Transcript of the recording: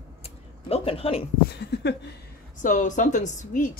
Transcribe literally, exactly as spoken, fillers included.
Milk and honey. So something sweet.